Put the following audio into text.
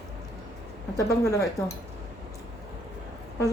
Matabang talaga ito.